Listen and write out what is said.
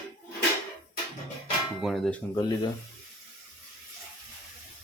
ભગવાનના દર્શન કરી લીધા.